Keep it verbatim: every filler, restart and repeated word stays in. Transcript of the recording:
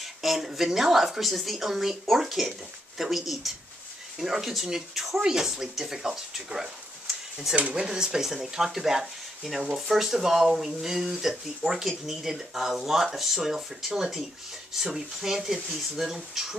And vanilla, of course, is the only orchid that we eat. And orchids are notoriously difficult to grow. And so we went to this place and they talked about, you know, well, first of all, we knew that the orchid needed a lot of soil fertility, so we planted these little trees.